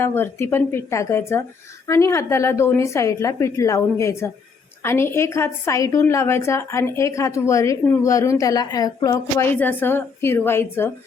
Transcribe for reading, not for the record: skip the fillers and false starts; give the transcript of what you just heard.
वरती पण पीठ टाकायचं आणि हाताला दोन्ही साईडला पीठ लावून घ्यायचं आणि एक हात साईडून लावायचा आणि एक हात वरून त्याला क्लॉकवाईज असं फिरवायचं.